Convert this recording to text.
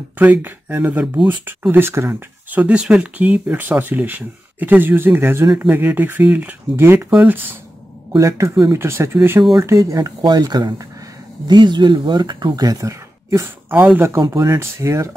trig another boost to this current. So this will keep its oscillation. It is using resonant magnetic field, gate pulse, collector to emitter saturation voltage and coil current. These will work together if all the components here